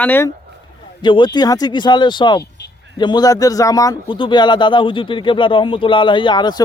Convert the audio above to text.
জানেন যে ঐতিহাসিক ইসালে সব যে মুজাদ্দের জামান কুতুবে আলা দাদা হুজুর পীর কেবলা রহমতুল্লাহ আলাইহি আরসে।